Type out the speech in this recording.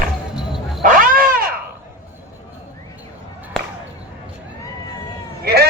ఆ! ఏ!